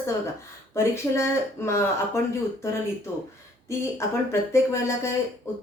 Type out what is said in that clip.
असतं बघा, परीक्षेला आपण जी उत्तरं लिहितो ती आपण प्रत्येक वेळेला काय.